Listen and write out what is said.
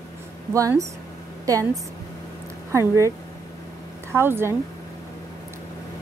Ones, tens, hundred, thousand.